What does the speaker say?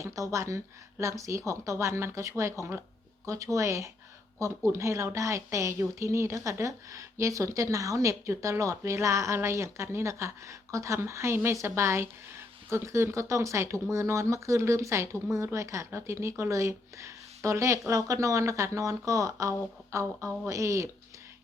ตะวันรังสีของตะวันมันก็ช่วยความอุ่นให้เราได้ แต่อยู่ที่นี่เด้อค่ะเด้อยายสนจะหนาวเหน็บอยู่ตลอดเวลาอะไรอย่างกันนี่นะคะก็ทำให้ไม่สบาย กลางคืนก็ต้องใส่ถุงมือนอนเมื่อคืนลืมใส่ถุงมือด้วยค่ะ แล้วทีนี้ก็เลย ตอนแรกเราก็นอนนะคะนอนก็เอา